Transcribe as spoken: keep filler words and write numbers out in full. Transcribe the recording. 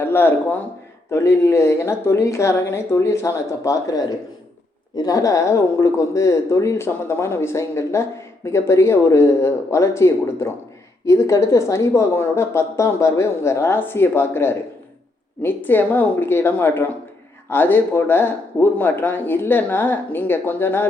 நல்லாயிருக்கும் தொழில். ஏன்னா தொழில்காரகனே தொழில் ஸ்தானத்தை பார்க்குறாரு. இதனால் உங்களுக்கு வந்து தொழில் சம்மந்தமான விஷயங்களில் மிகப்பெரிய ஒரு வளர்ச்சியை கொடுத்துரும். இதுக்கடுத்து சனி பகவானோட பத்தாம் பார்வை உங்கள் ராசியை பார்க்குறாரு. நிச்சயமாக உங்களுக்கு இடமாற்றம், அதே போல் ஊர் மாற்றம். இல்லைன்னா நீங்கள் கொஞ்ச நாள்.